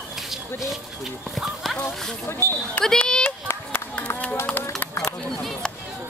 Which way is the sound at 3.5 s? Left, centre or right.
Left.